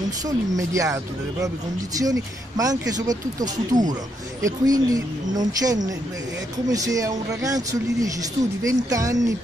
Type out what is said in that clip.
Non solo immediato delle proprie condizioni, ma anche e soprattutto futuro. E quindi non c'è, è come se a un ragazzo gli dici studi 20 anni.